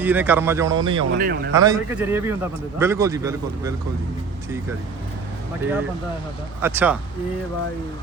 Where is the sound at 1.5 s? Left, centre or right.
Centre.